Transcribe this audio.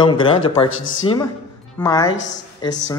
Tão grande a parte de cima, mas é